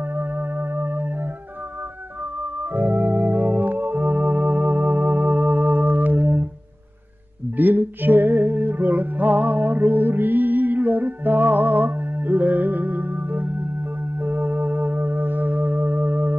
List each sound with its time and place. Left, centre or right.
0.0 s organ: right
2.4 s organ: right
7.5 s music: right